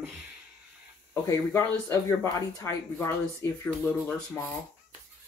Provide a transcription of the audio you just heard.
Okay, regardless of your body type, regardless if you're little or small.